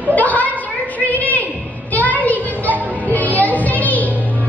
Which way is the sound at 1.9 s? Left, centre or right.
Left.